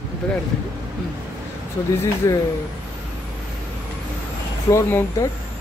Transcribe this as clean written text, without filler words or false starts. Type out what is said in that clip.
இப்போ தான் எடுத்துருக்கு. So this is floor mounted.